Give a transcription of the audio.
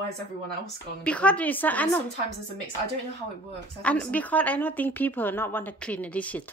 Where's everyone else gone? Because it's I know. Sometimes there's a mix. I don't know how it works. I think And because I don't think people not want to clean the dishes.